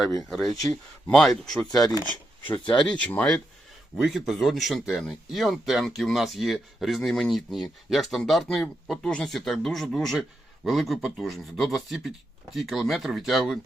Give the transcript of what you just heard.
Речі мають, що ця річ має вихід по зовнішньої антени. І антенки у нас є різноманітні, як стандартної потужності, так дуже-дуже великої потужності. До 25 км витягують.